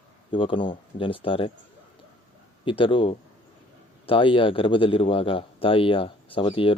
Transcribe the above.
ಯುವಕನು ಜನಿಸ್ತಾರೆ. ಈತರು ತಾಯಿಯ ಗರ್ಭದಲ್ಲಿರುವಾಗ ತಾಯಿಯ ಸವತಿಯರು.